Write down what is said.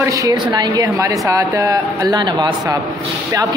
और शेर सुनाएंगे हमारे साथ अल्लाह नवाज़ साहब। आपकी।